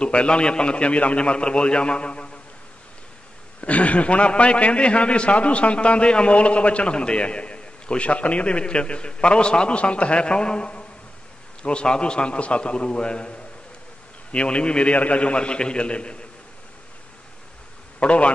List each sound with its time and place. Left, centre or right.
0.0 s a man's voice: left
3.6 s a man's voice: left
14.3 s a man's voice: left
17.9 s a man's voice: left